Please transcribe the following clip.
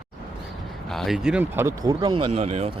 아, 이 길은 바로 도로랑 만나네요.